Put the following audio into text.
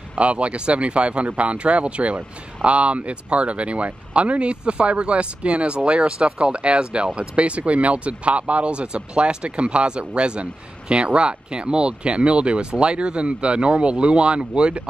Of like a 7,500 pound travel trailer. It's part of anyway. Underneath the fiberglass skin is a layer of stuff called Azdel. It's basically melted pop bottles. It's a plastic composite resin. Can't rot, can't mold, can't mildew. It's lighter than the normal Luan wood.